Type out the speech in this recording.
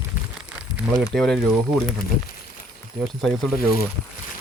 നമ്മൾ കെട്ടിയ പോലെ രോഹു കുടുങ്ങിയിട്ടുണ്ട്. അത്യാവശ്യം സൈസുള്ള രോഹുവാണ്.